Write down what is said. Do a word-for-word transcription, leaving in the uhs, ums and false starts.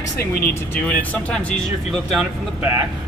Next thing we need to do, and it's sometimes easier if you look down it from the back,